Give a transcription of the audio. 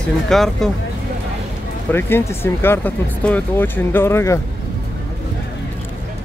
Сим-карту. Прикиньте, сим-карта тут стоит очень дорого.